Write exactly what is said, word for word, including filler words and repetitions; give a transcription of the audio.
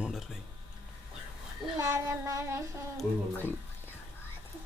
Bismillahirrahmanirrahim.